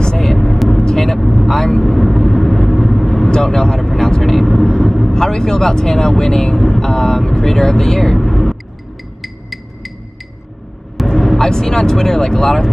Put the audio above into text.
Say it. Tana, don't know how to pronounce her name. How do we feel about Tana winning Creator of the Year? I've seen on Twitter like a lot of